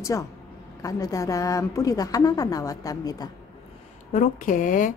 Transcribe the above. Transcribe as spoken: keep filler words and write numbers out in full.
가느다란 뿌리가 하나가 나왔답니다. 이렇게.